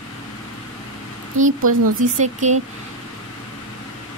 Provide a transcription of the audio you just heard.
Y pues nos dice que